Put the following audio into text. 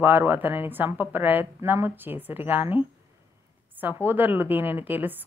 వారు అతనిని చంప ప్రయత్నము చేసిరి గాని సహోదరులు దీనిని.